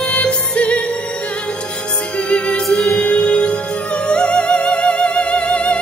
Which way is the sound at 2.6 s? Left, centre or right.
Centre.